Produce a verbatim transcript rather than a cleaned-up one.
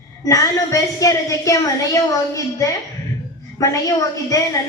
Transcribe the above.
ನಾನು ಬೇಸಿಗೆ ರಜಕ್ಕೆ ಮನೆಗೆ ಹೋಗಿದ್ದೆ ಮನೆಗೆ ಹೋಗಿದ್ದೆ. ನನ್ನ.